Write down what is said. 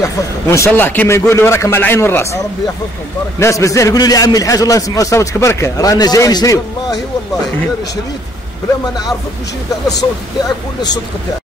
يحفظكم. وان شاء الله كما يقولوا راكم على العين والراس. ربي يحفظكم، بارك. ناس بزاف يقولوا لي عمي الحاج والله نسمعوا صوتك بركة، رانا جايين نشريو. والله والله غير شريت بلا ما نعرفك وشريت على الصوت تاعك ولا الصدق تاعك.